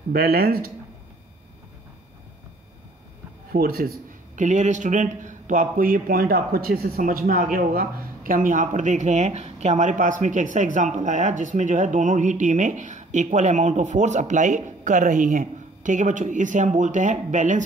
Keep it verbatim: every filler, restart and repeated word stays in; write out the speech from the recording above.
Balanced forces. Clear student? तो आपको ये पॉइंट आपको अच्छे से समझ में आ गया होगा कि हम यहाँ पर देख रहे हैं कि हमारे पास में एक ऐसा एग्जाम्पल आया जिसमें जो है दोनों ही टीमें equal amount of force apply कर रही हैं। ठीक है बच्चों, इसे हम बोलते हैं बैलेंस।